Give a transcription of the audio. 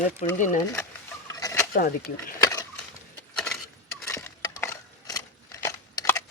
എപ്പോഴും തിന്നാൻ സാധിക്കും.